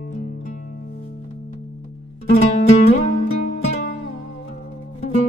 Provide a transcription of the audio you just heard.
(no speech)